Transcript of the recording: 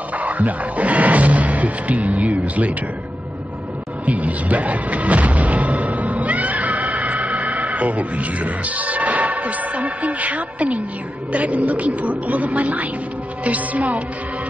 Now, 15 years later, he's back. Oh, yes. There's something happening here that I've been looking for all of my life. There's smoke.